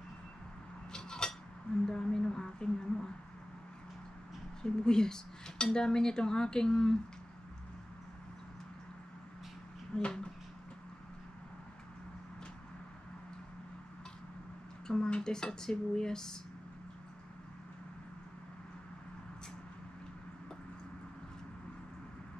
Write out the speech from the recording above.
Ang dami ng aking ano ah. Sibuyas. Ang dami nitong aking ayan. Kamatis at sibuyas.